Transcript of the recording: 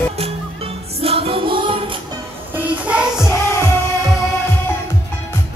Znowu mur i ten dzień.